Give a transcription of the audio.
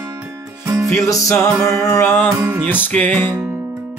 Feel the summer on your skin.